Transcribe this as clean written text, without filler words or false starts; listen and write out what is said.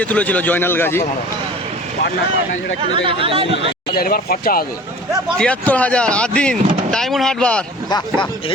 তুলেছিল জয়নাল গাজী। এবার খরচা আছে। 73,000 8 দিন ডায়মন্ড হারবার। বাহ বাহ।